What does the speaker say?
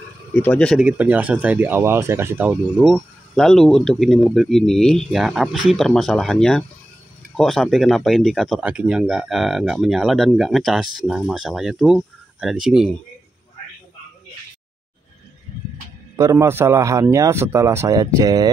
Itu aja sedikit penjelasan saya di awal, saya kasih tahu dulu. Lalu untuk ini mobil ini ya, apa sih permasalahannya? Kok sampai kenapa indikator akinya nggak menyala dan nggak ngecas? Nah, masalahnya tuh ada di sini. Permasalahannya setelah saya cek.